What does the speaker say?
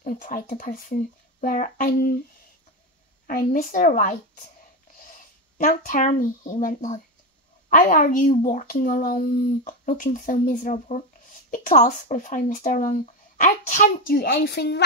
Replied the person. "Well, I'm Mr. Right. Now tell me," he went on, "why are you walking along looking so miserable?" "Because," replied Mr. Wrong, "I can't do anything right.